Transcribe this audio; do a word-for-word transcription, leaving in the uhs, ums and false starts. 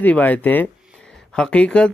रिवायतें हकीकत।